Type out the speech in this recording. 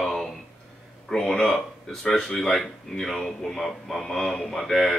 Growing up, especially like, you know, with my mom or my dad.